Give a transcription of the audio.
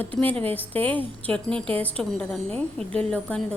కొత్తిమీర వేస్తే చట్నీ టేస్ట్ ఉంటుందండి. ఇడ్లీల్లో కానీ.